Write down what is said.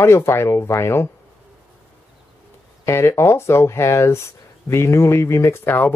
Audiofied vinyl. And it also has the newly remixed album.